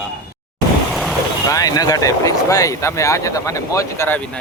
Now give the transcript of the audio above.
કાંઈ ન ઘટે પ્રિન્સભાઈ, તમે આજે તો મને મોજ કરાવી નાખી.